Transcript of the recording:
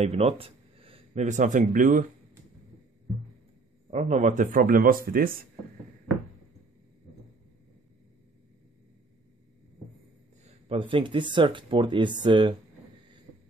Maybe not. Maybe something blue. I don't know what the problem was with this. But I think this circuit board is